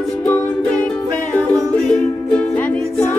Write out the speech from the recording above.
One big family, and it's